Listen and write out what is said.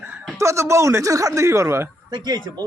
তোমার তো বউ নেই, তুমি খাট দিয়ে কি করবা? তা কি হয়েছে? বউ।